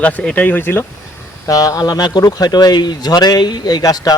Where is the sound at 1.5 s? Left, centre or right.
Left.